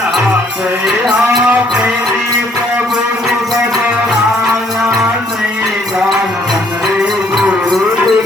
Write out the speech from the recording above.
છે. હા, પ્રેમી પ્રભુ.